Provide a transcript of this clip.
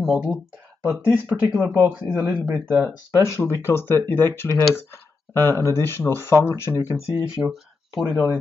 Model. But this particular box is a little bit special because it actually has an additional function. You can see if you put it on.